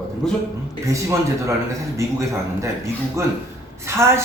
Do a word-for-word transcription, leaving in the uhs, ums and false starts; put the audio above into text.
같아요. 그죠? 배심원 제도라는 게 사실 미국에서 왔는데 미국은.